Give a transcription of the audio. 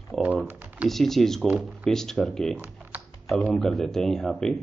और इसी चीज़ को पेस्ट करके अब हम कर देते हैं यहाँ पे।